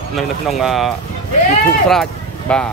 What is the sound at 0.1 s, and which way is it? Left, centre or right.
Speech, centre.